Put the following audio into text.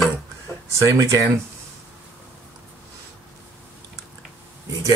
Same again. You get